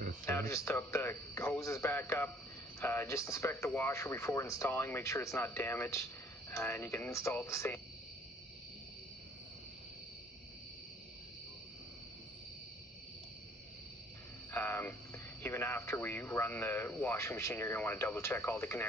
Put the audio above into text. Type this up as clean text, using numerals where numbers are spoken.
Now just hook the hoses back up. Just inspect the washer before installing, make sure it's not damaged, and you can install it the same. Even after we run the washing machine, you're going to want to double check all the connections.